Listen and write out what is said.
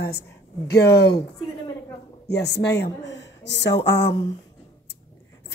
Go. See you in a minute, girl. Yes, ma'am. So,